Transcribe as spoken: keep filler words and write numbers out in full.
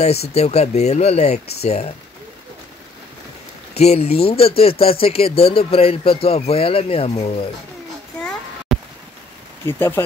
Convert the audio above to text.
Esse teu cabelo, Alexia? Que linda tu está se quedando para ir para tua abuela, meu amor. Que tá fazendo?